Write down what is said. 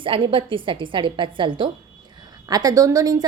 आणि 32साठी 5.5 चालतो. आता 2-2 इंच.